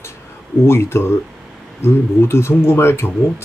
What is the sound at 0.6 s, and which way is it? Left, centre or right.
Speech, left.